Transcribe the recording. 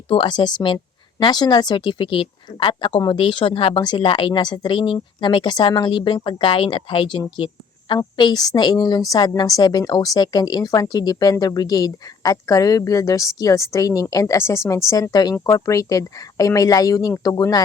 2 assessment, national certificate at accommodation habang sila ay nasa training na may kasamang libreng pagkain at hygiene kit. Ang PACE na inilunsad ng 702nd Infantry Defender Brigade at Career Builder Skills Training and Assessment Center Incorporated ay may layuning tugunan.